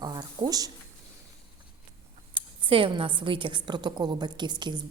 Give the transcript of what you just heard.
Аркуш. Це в нас витяг з протоколу батьківських зборів.